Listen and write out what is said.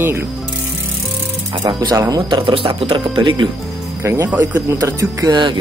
Loh. Apa aku salah muter terus tak putar kebalik loh? Kayaknya kok ikut muter juga.